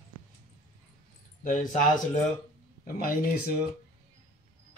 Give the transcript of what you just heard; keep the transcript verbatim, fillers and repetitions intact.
ఈ సాసులు, మైనీసు.